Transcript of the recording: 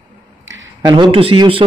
And hope to see you soon.